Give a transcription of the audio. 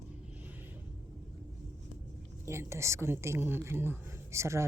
Yan, tas kunting ano, sarado.